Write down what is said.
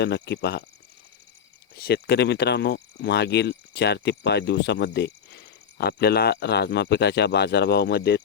नक्की पहा. शेतकरी मित्रांनो, मागील 4 ते 5 दिवसामध्ये आपल्याला राजमा पिकाच्या बाजारभावामध्ये.